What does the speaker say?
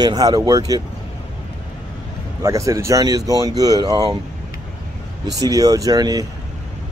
And how to work it. Like I said, the journey is going good. The CDL journey.